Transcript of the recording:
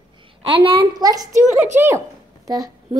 And then let's do the jail. The